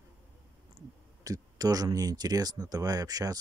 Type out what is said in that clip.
Ты тоже мне интересна, давай общаться.